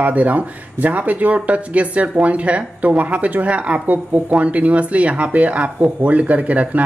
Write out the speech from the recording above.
दे रहा हूँ, जहाँ पे जो touch gesture point है तो वहाँ पे जो है आपको कॉन्टिन्यूसली यहाँ पे आपको होल्ड करके रखना।